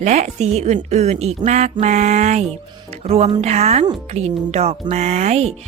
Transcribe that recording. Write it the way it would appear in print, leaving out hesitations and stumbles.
และสีอื่นๆอีกมากมาย รวมทั้งกลิ่นดอกไม้